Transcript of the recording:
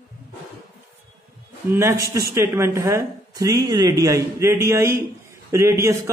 Next statement है 3 radii. Radii radius का।